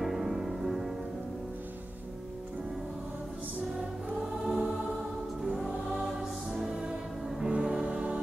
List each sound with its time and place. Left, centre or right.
0.0 s music: centre
4.5 s music: centre
6.0 s music: centre
6.7 s music: centre
7.2 s music: centre